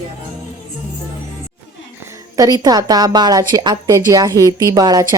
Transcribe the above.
तर इथं आता बाळाची आत्या जी आहे ती बाळाच्या.